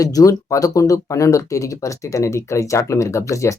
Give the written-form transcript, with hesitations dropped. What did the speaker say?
June 11, 12వ తేదీకి పరిస్థితి అనేది ఇక్కడ ఈ చార్ట్లో మీరు అబ్జర్వ్ చేస్తే.